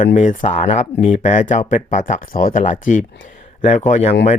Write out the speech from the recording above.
อนเมษานะครับ มีแพ้เจ้าเพชรปาตักสอตลาดจีบ แล้วก็ยังไม่